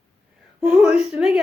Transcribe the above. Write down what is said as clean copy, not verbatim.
Oo, üstüme gel.